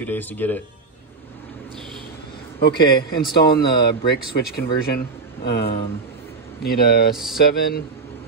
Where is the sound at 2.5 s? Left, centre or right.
Left.